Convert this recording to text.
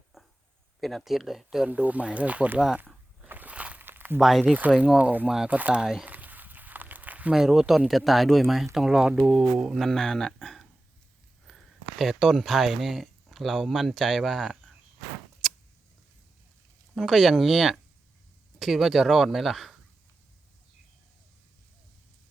เป็นอาทิตย์เลย เดินดูใหม่ปรากฏว่า ใบที่เคยงอกออกมาก็ตาย ไม่รู้ต้นจะตายด้วยไหม ต้องรอดูนานๆอ่ะ แต่ต้นไผ่นี่เรามั่นใจว่า มันก็อย่างเงี้ย คิดว่าจะรอดไหมล่ะ